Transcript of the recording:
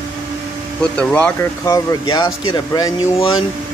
Put the rocker cover gasket, a brand new one.